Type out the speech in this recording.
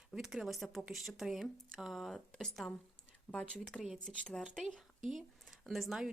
Відкрилося поки що три. Ось там, бачу, відкриється четвертий, і не знаю.